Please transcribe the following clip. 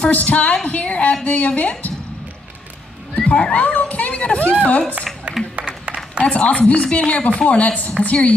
First time here at the event? The park? Oh, okay, we got a few folks. That's awesome. Who's been here before? Let's hear you.